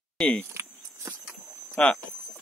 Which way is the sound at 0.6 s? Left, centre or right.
Right.